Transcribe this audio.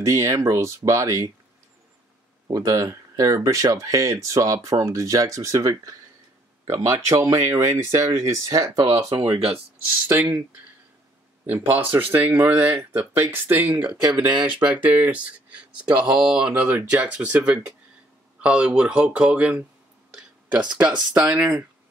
Dean Ambrose body with the Eric Bischoff head swap from the Jakks Pacific. Got Macho Man Randy Savage. His hat fell off somewhere. Got Sting. Imposter Sting, remember that? The fake Sting. Got Kevin Nash back there. Scott Hall, another Jakks Pacific Hollywood Hulk Hogan. Got Scott Steiner.